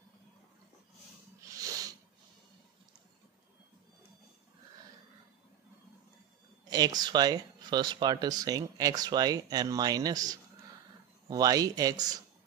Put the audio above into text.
Xy, first part is saying xy and minus yx.